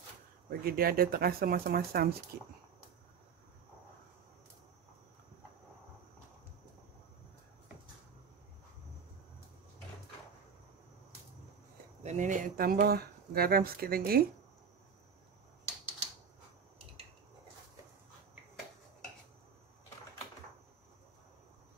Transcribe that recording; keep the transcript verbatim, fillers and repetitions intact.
Bagi dia ada terasa masam-masam sikit. Dan nenek tambah garam sikit lagi.